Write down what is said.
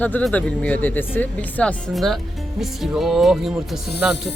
Tadını da bilmiyor dedesi. Bilse aslında mis gibi oh yumurtasından tut.